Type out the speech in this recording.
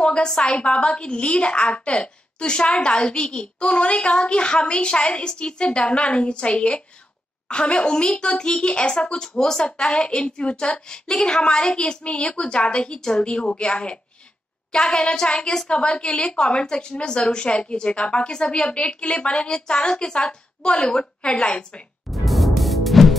अगर साई बाबा की lead actor Tushar डालवी की, तो उन्होंने कहा कि हमें शायद इस चीज से डरना नहीं चाहिए। हमें उम्मीद तो थी कि ऐसा कुछ हो सकता है इन फ्यूचर, लेकिन हमारे केस में ये कुछ ज्यादा ही जल्दी हो गया है। क्या कहना चाहेंगे इस खबर के लिए कमेंट सेक्शन में जरूर शेयर कीजिएगा। बाकी सभी अपडेट के लिए बने रहिए चैनल के साथ बॉलीवुड हेडलाइंस में।